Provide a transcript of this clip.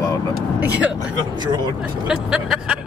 I got drawn.